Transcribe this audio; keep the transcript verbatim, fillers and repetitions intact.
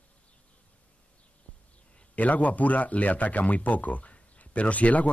El agua pura le ataca muy poco, pero si el agua